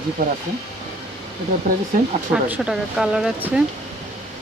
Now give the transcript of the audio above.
Zipper আছে, এটা price same 800 টাকা। 800 টাকা। কালার আছে।